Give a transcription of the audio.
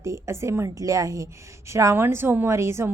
असे म्हटले आहे. श्रावण सोमवारी.